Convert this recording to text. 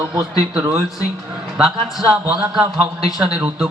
উপস্থিত রয়েছি বাগআঁচড়া বলাকা ফাউন্ডেশনের উদ্যোগ।